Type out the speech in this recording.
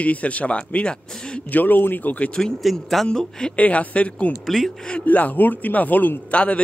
Y dice el chaval: mira, yo lo único que estoy intentando es hacer cumplir las últimas voluntades de